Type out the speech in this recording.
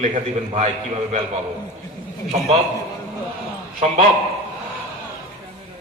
লেখা দিবেন, ভাই কিভাবে বেল পাবো? সম্ভব? সম্ভব?